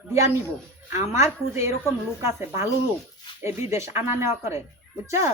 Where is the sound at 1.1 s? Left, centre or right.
Right.